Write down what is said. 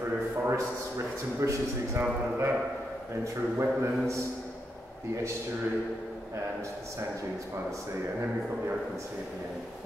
Through forests, Riccarton Bush is the example of that, then through wetlands, the estuary and the sand dunes by the sea, and then we've got the open sea at the end.